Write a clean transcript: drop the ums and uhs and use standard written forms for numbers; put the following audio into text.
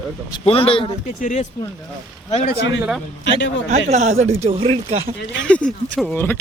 സ്പൂണുണ്ട്. ചെറിയ സ്പൂൺ ഉണ്ട്. ആ ക്ലാസ് എടുത്ത് ചോറ് എടുക്കാം. ചോറ്.